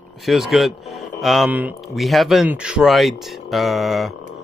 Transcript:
Feels good. We haven't tried.